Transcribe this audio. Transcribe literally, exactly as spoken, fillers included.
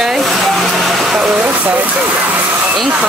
But we're also in